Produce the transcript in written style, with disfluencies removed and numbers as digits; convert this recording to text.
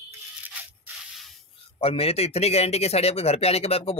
और मेरी तो इतनी गारंटी की साड़ी आपके घर पे आने के बाद आपको।